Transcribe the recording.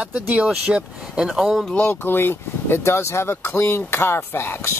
At the dealership and owned locally. It does have a clean Carfax.